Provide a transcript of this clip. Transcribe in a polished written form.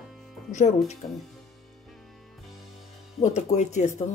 Уже ручками. Вот такое тесто.